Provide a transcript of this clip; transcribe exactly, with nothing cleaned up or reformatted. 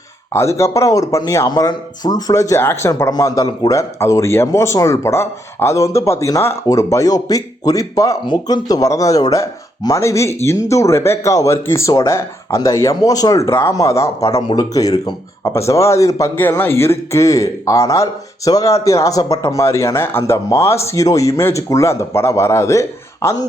அதுக்கப்புறம் அவர் பண்ணிய Amaran full fledge action படமாக இருந்தாலும் கூட அது ஒரு எமோஷனல் படம். அது வந்து பார்த்திங்கன்னா ஒரு பயோபிக். குறிப்பாக முகுந்த் வரதராஜோட மனைவி இந்து ரெபேக்கா வர்கீஸோட அந்த எமோஷனல் ட்ராமா தான் படம் முழுக்க இருக்கும். அப்போ சிவகார்த்திகேயன் பங்கெல்லாம் இருக்குது. ஆனால் சிவகார்த்திகேயன் ஆசைப்பட்ட மாதிரியான அந்த மாஸ் ஹீரோ இமேஜுக்குள்ளே அந்த படம் வராது. அந்த.